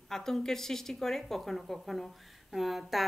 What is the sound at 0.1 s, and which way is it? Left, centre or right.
Speech, centre.